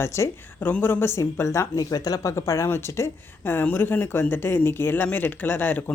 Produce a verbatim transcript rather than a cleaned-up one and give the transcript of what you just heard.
ஆச்சு. ரொம்ப ரொம்ப சிம்பிள் தான். இன்றைக்கி வெத்தலைப்பாக்கு பழம் வச்சுட்டு முருகனுக்கு வந்துட்டு இன்றைக்கி எல்லாமே ரெட் கலராக இருக்கும்.